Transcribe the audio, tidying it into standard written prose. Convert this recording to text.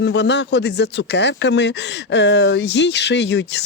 Вона ходить за цукерками, їй шиють.